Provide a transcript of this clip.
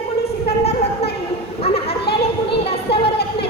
कुणी सिकंदर होत नाही आणि हरल्याने कुणी रस्त्यावर येत नाही.